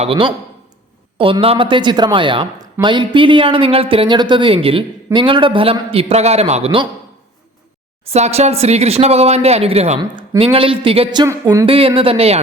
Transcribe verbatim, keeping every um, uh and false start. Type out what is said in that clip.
ആകുന്നു. ഒന്നാമത്തെ ചിത്രമായ മയിൽപീലിയാണ് നിങ്ങൾ തിരഞ്ഞെടുത്തത് എങ്കിൽ നിങ്ങളുടെ ഫലം ഇപ്രകാരമാകുന്നു. സാക്ഷാൽ ശ്രീകൃഷ്ണ ഭഗവാന്റെ അനുഗ്രഹം നിങ്ങളിൽ തികച്ചും ഉണ്ട് എന്ന് തന്നെയാണ്.